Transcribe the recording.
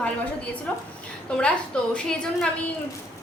ভালোবাসা দিয়েছিল তোমরা, তো সেই জন্য আমি।